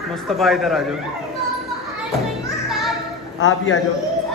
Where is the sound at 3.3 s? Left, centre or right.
Left.